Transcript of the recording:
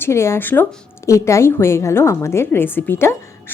ছেড়ে আসলো। এটাই হয়ে গেল আমাদের রেসিপিটা।